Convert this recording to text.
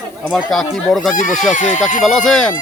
আমার কাকি, বড় কাকি বসে আছে। কাকি ভালো আছেন?